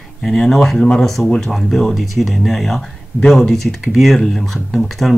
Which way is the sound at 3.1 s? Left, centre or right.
Right.